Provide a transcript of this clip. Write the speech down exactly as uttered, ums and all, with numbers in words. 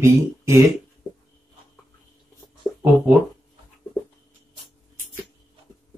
B A ওপর।